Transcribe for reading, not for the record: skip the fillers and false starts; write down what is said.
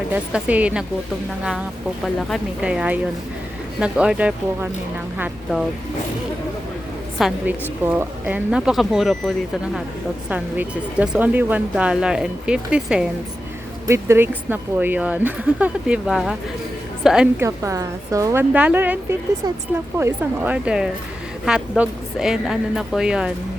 Kasi nagutom na nga po pala kami, kaya yun, nag-order po kami ng hotdog sandwich po. And napakamura po dito ng hotdog sandwich. It's just only $1.50 with drinks na po yon. Diba? Saan ka pa? So, $1.50 lang po isang order. Hot dogs and ano na po yon.